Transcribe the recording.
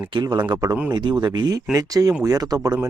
கீழ் வழங்கப்படும் நிதியுதவி நிச்சயம் உயர்த்தப்படும்.